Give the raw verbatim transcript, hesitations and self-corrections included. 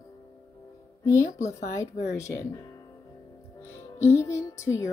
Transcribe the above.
The Amplified Version. Even to your